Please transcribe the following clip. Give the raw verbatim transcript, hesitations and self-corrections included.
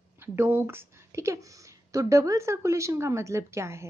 Dogs, ठीक है। तो डबल सर्कुलेशन का मतलब क्या है?